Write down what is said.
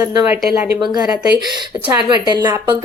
वाटेल आणि मग घरातही छान वाटेल ना. आपण.